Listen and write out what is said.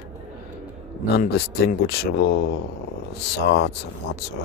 Non-distinguishable thoughts and whatsoever.